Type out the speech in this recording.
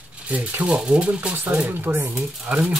今日はオーブントースターでオーブントレーにアルミ